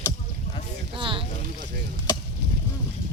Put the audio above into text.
হ্যাঁ।